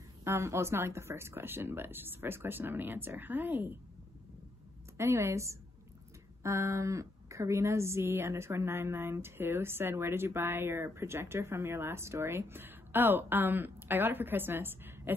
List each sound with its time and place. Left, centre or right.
0.2 s speech: centre
4.9 s speech: centre